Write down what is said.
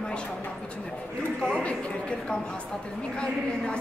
Շարունակությունն է։ Դուք կարող եք հերքել կամ հաստատել Միքայել։